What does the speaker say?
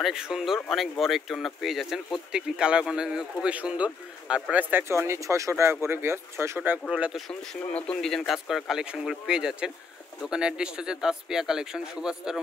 অনেক সুন্দর, অনেক বড় একটি ওড়না পেয়ে যাচ্ছেন। প্রত্যেকটি কালার কন্ডিশন খুবই সুন্দর। আর প্রাইস থাকছে অনলি 600 টাকা করে ভিউয়ার্স। 600 টাকা করে হলে এত সুন্দর সুন্দর নতুন ডিজাইন কাজ করার কালেকশনগুলো পেয়ে যাচ্ছেন। দোকানের অ্যাড্রেস হচ্ছে তাসপিয়া কালেকশন, সুভাষ।